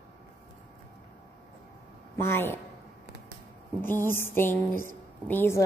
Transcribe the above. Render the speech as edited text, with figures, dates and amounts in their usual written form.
These things, these